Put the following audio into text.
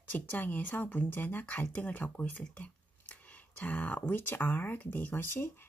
직장에서 문제나 갈등을 겪고 있을 때. 자, which are, 근데 이것이.